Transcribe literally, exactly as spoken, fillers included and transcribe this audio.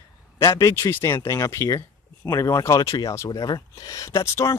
That big tree stand thing up here, whatever you wanna call it, a tree house or whatever. That storm